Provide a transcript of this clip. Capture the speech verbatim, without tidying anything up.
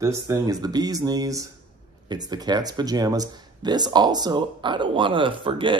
This thing is the bee's knees. It's the cat's pajamas. This also, I don't wanna forget,